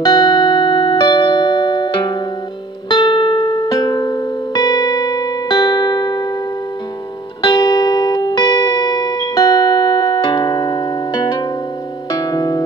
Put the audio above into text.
(no speech)